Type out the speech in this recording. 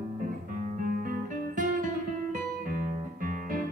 (no speech)